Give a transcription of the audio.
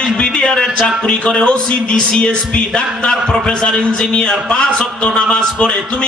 BDR এর চাকরি করে, OC, DC, SP, doctor, professor, engineer, 5 ওয়াক্ত নামাজ পড়ে। তুমি